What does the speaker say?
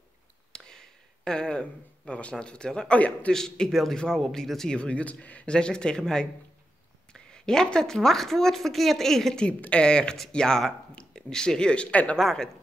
Wat was nou aan het vertellen? Oh ja, dus ik bel die vrouw op die dat hier verhuurt. En zij zegt tegen mij: je hebt het wachtwoord verkeerd ingetypt. Echt, ja, serieus. En er waren